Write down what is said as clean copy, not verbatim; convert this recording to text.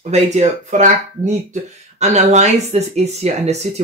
Weet je, vraag niet, analyze this issue en de situatie.